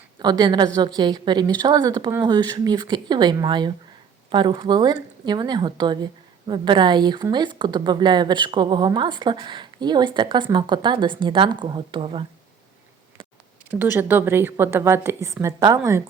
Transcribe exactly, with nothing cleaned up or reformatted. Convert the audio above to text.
Один разок я їх перемішала за допомогою шумівки і виймаю. Пару хвилин, і вони готові. Вибираю їх в миску, додаю вершкового масла, і ось така смакота до сніданку готова. Дуже добре їх подавати із сметаною.